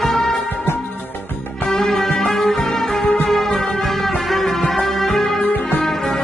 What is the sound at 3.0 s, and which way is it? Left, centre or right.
Music, left.